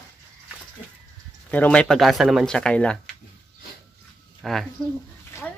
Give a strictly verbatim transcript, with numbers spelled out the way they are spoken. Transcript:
Pero may pag-asa naman siya, Kayla. Ah.